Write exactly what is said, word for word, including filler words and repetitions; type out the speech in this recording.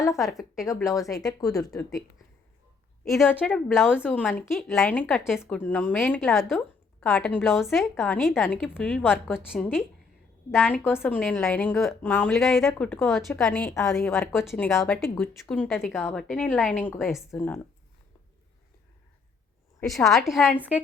పర్ఫెక్ట్గా బ్లౌజ్ అయితే కుదురుతుంది. ఇది వచ్చేట బ్లౌజు మనకి లైనింగ్ కట్ చేసుకుంటున్నాం. Main cloth cotton బ్లౌజే, కానీ దానికి ఫుల్ వర్క్ వచ్చింది. దానికోసం నేను లైనింగ్ మామూలుగా అయితే కుట్టుకోవచ్చు, కానీ అది వర్క్ వచ్చింది కాబట్టి గుచ్చుకుంటుంది కాబట్టి నేను లైనింగ్ వేస్తున్నాను. షార్ట్ హ్యాండ్స్కే.